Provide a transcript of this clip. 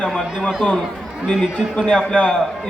माध्यमातून मी निश्चितपणे आपल्या.